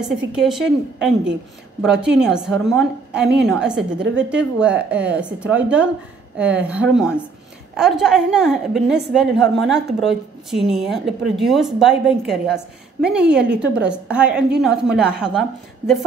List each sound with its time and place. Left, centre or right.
0.3 s a woman's voice: centre